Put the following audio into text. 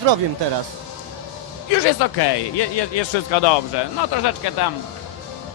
Zdrowiem teraz? Już jest okej, jest wszystko dobrze. No troszeczkę tam.